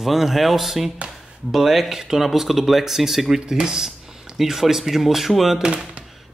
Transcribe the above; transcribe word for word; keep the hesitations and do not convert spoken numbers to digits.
Van Helsing, Black, tô na busca do Black sem Secret His, Need for Speed Most Wanted.